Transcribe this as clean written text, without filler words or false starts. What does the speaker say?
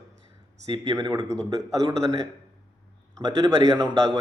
CPM-ന് കൊടുക്കുന്നുണ്ട്. അതുകൊണ്ട് തന്നെ മറ്റൊരു പരിഗണന ഉണ്ടാകുവാൻ.